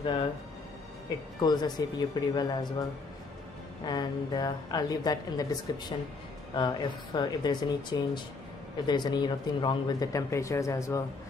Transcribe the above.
It cools the CPU pretty well as well. And I'll leave that in the description if there's any change, if there's any thing wrong with the temperatures as well.